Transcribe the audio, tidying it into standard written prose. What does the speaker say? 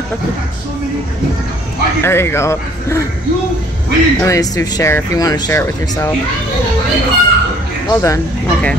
There you go. At least do share if you want to share it with yourself. Well done. Okay.